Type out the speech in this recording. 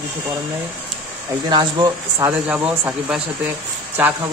কিছু করার নেই। একদিন আসবো, ছাদে যাবো, সাকিব ভাইয়ের সাথে চা খাবো।